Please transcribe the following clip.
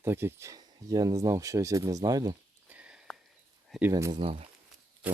Так як я не знав, що я сьогодні знайду, і ви не знали, то